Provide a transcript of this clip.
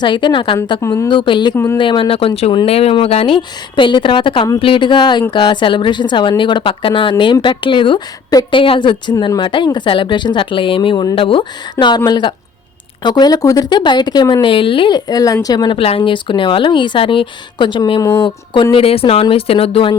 అయితే నాకు అంతకుముందు పెళ్ళికి ముందు ఏమన్నా కొంచెం ఉండేవేమో కానీ పెళ్లి తర్వాత కంప్లీట్గా ఇంకా సెలబ్రేషన్స్ అవన్నీ కూడా పక్కన నేను పెట్టలేదు, పెట్టేయాల్సి వచ్చిందనమాట. ఇంకా సెలబ్రేషన్స్ అట్లా ఏమీ ఉండవు. నార్మల్గా ఒకవేళ కుదిరితే బయటకు ఏమన్నా వెళ్ళి లంచ్ ఏమైనా ప్లాన్ చేసుకునే వాళ్ళం. ఈసారి కొంచెం మేము కొన్ని days non veg తినొద్దు అని.